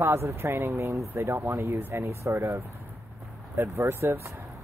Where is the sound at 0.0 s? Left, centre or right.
Right.